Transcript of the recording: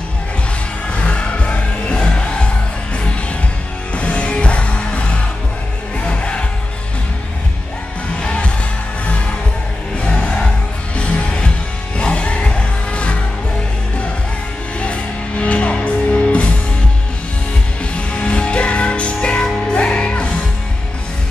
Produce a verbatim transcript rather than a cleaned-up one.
Down step.